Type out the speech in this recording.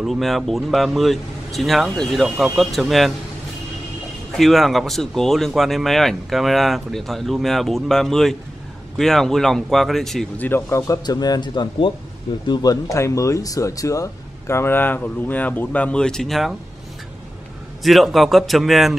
Lumia 430 chính hãng tại didongcaocap.vn. Khi quý hàng gặp các sự cố liên quan đến máy ảnh, camera của điện thoại Lumia 430, quý hàng vui lòng qua các địa chỉ của didongcaocap.vn trên toàn quốc được tư vấn thay mới, sửa chữa camera của Lumia 430 chính hãng. Di động cao cấp.vn.